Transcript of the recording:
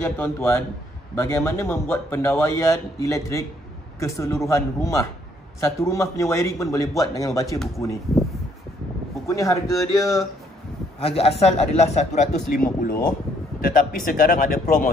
Tuan-tuan, bagaimana membuat pendawaian elektrik keseluruhan rumah. Satu rumah punya wiring pun boleh buat dengan membaca buku ni. Buku ni harga dia, harga asal adalah 150, tetapi sekarang ada promo.